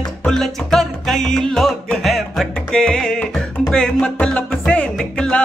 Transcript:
उलझ कर कई लोग हैं भटके, बेमतलब से निकला।